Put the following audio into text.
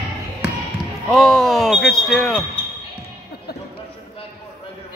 Oh, good steal.